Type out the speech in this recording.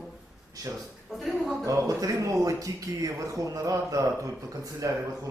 Ще раз. Отримував документи. Отримувала тільки Верховна Рада, тобто канцелярія Верховної.